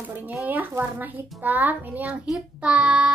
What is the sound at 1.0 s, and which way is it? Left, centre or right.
A child's voice, right.